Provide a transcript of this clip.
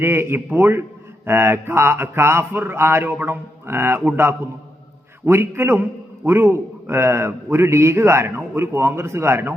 ഇപ്പോൾ കാഫിർ ആരോപണം ഉണ്ടാക്കുന്നു. ഒരിക്കലും ഒരു ലീഗുകാരനോ ഒരു കോൺഗ്രസ്സുകാരനോ.